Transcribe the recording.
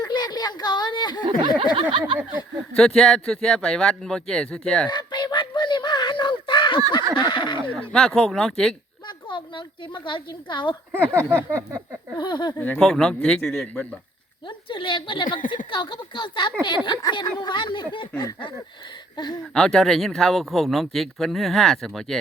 เลขเลี้ยงเขาเนี่ย สุเทียสุเทียไปวัดบ่เจ้สุเทีย ไปวัดมื้อนี้มาหาน้องตา มาโคกหน้องจิก มาโคกน้องจิมาขอกินเขา โคกหน้องจิก ชื่อเรียกเบิดบ่ เงินชื่อเลขมันเลยบัก19กับบัก938เห็นเทียนเมื่อวานนี่ เอาเจ้าได้ยินข่าวว่าโคกหน้องจิกเพิ่นฮือฮาซั่นบ่เจ้